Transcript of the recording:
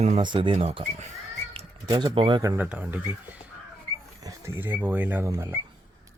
നിന്ന സ്ഥിതി നോക്കാം. അത്യാവശ്യം പുകയൊക്കെ ഉണ്ട് കേട്ടോ വണ്ടിക്ക്, തീരെ പുകയില്ലാതൊന്നല്ല.